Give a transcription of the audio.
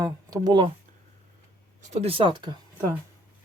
То була 110-ка. Так.